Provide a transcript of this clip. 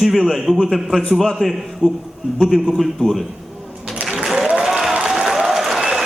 Ювілей, ви будете працювати у будинку культури.